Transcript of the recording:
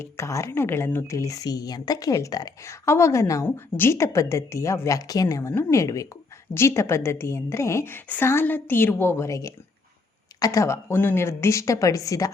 ಕಾರಣಗಳನ್ನು ತಿಳಿಸಿ ಅಂತ ಕೇಳ್ತಾರೆ. ಆವಾಗ ನಾವು ಜೀತ ಪದ್ಧತಿಯ ವ್ಯಾಖ್ಯಾನವನ್ನು ನೀಡಬೇಕು. ಜೀತ ಪದ್ಧತಿ ಅಂದರೆ ಸಾಲ ತೀರುವವರೆಗೆ ಅಥವಾ ಒಂದು ನಿರ್ದಿಷ್ಟಪಡಿಸಿದ.